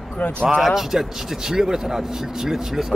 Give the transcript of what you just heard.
그럼 진짜? 와, 진짜, 진짜 질려버렸어, 나. 질렸어.